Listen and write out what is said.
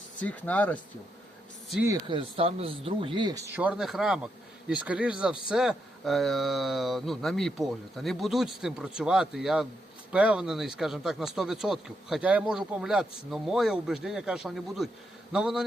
З цих наростів, з цих, там, з других, з чорних рамок. І, скоріш за все, ну, на мій погляд, вони будуть з тим працювати. Я впевнений, скажімо так, на 100%. Хоча я можу помилятися, але моє убеждення каже, що вони будуть. Но воно.